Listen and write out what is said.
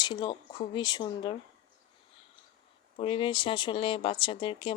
ছিল খুবই সুন্দর পরিবেশ। আসলে বাচ্চাদেরকে।